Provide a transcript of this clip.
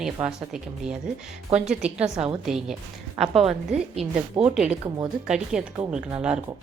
நீங்கள் ஃபாஸ்ட்டாக தேய்க்க முடியாது, கொஞ்சம் திக்னஸாகவும் தேய்ங்க. அப்போ வந்து இந்த போட்டு எடுக்கும் போது கடிக்கிறதுக்கு உங்களுக்கு நல்லாயிருக்கும்.